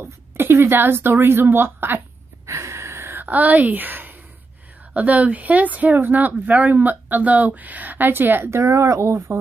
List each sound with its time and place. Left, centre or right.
0.0 s a woman's voice: right
2.4 s a sound: right
4.9 s speech: right